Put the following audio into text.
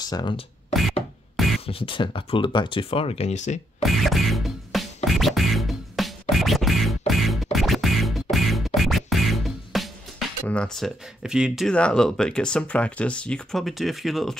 Sound. I pulled it back too far again, you see? And that's it. If you do that a little bit, get some practice, you could probably do a few little